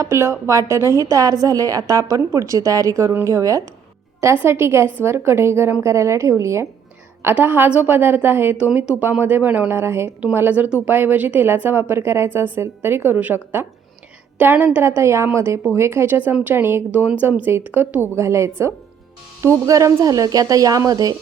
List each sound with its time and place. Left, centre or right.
0.0 s a woman's voice: right
1.1 s a woman's voice: right
4.2 s a woman's voice: right
7.3 s a woman's voice: right
8.6 s a woman's voice: right
9.7 s a woman's voice: right
14.8 s a woman's voice: right
18.2 s a woman's voice: right